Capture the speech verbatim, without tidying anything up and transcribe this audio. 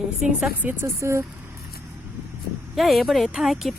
สิ่งศักดิ์สิทธิ์ซื่อๆยายเอ๋บ่ได้ถ่ายคลิป